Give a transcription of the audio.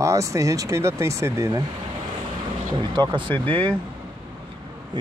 Mas tem gente que ainda tem CD, né? Então ele toca CD.